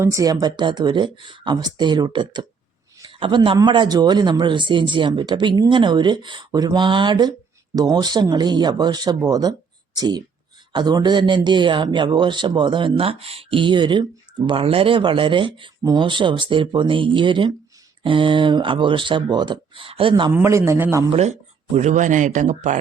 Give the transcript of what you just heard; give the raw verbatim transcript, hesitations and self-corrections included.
ചെയ്യാൻ പറ്റാത്ത ഒരു അവസ്ഥയിലോട്ടെത്തും. അപ്പം നമ്മുടെ ആ ജോലി നമ്മൾ റിസൈൻ ചെയ്യാൻ പറ്റും. അപ്പം ഇങ്ങനെ ഒരു ഒരുപാട് ദോഷങ്ങൾ ഈ അപകർഷബോധം ചെയ്യും. അതുകൊണ്ട് തന്നെ എന്ത് ചെയ്യാം? ഈ അപകർഷബോധം എന്ന ഈ ഒരു വളരെ വളരെ മോശം അവസ്ഥയിൽ പോകുന്ന ഈ ഒരു അപകർഷബോധം അത് നമ്മളിൽ തന്നെ നമ്മൾ മുഴുവനായിട്ടങ്ങ്.